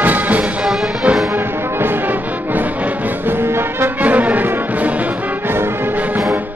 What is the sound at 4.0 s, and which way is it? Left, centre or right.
Brass instrument, right.